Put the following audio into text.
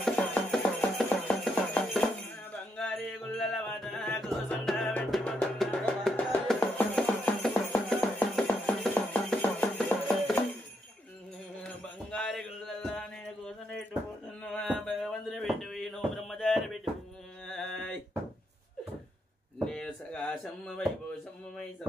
బంగారి గుల్లల మాట కూసుండా పెట్టిపోతున్నా. బంగారి గుల్లల్లా నేను కూసుండ పెట్టిపోతున్నా. భగవంతుని బిడ్డ, నువ్వు బ్రహ్మచారి బిడ్డ. నేను సగాశమ్మమై పోషమ్మమై.